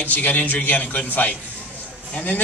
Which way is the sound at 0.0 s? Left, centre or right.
Left.